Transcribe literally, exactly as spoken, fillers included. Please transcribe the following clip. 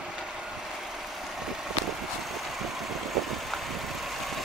(no speech)